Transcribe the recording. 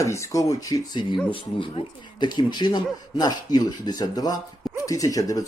Військову чи цивільну службу. Таким чином, наш Іл-62 в